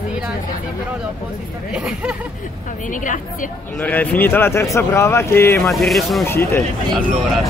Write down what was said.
Sì, l'ansia sì, però dopo si sta bene. Va bene, grazie. Allora, è finita la terza prova, che materie sono uscite? Allora,